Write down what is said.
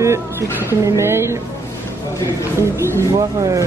Je vais checker mes mails et puis voir.